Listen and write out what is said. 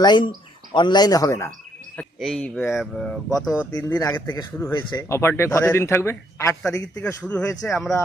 অনলাইনে হবে না। এই গত 3 দিন আগে থেকে শুরু হয়েছে। অফারটা কতদিন থাকবে? 8 তারিখ থেকে শুরু হয়েছে। আমরা।